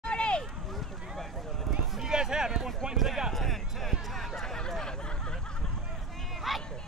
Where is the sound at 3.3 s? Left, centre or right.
Centre.